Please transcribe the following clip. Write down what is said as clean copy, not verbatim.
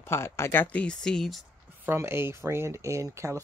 Pot. I got these seeds from a friend in California.